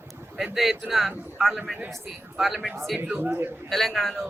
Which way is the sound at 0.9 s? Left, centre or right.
Centre.